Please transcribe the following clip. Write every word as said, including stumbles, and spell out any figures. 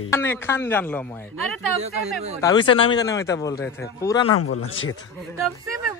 खान खान जान लो मैं। अरे तब से मैं बोल तभी से नाम ही जाने मैं बोल रहे थे, पूरा नाम बोलना चाहिए था। तब से मैं।